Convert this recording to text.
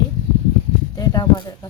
তো এটা আমাদের কাছে।